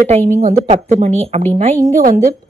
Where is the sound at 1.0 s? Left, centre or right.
Right.